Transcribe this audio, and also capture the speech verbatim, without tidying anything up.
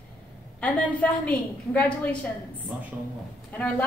Eman Fahmi, congratulations. ما شاء الله. And our